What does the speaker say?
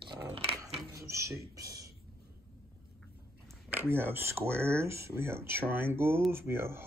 All kinds of shapes. We have squares, we have triangles, we have